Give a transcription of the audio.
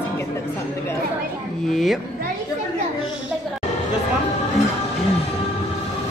Get them something to go. Yep. This one?